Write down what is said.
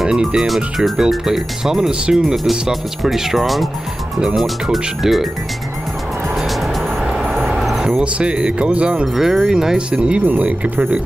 Any damage to your build plate. So I'm going to assume that this stuff is pretty strong, and then one coat should do it. And we'll see, it goes on very nice and evenly compared to